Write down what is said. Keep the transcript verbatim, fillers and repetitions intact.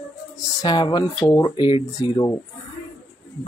Seven four eight zero.